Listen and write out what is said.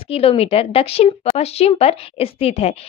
Kilometre दक्षिण पश्चिम पर स्थित है।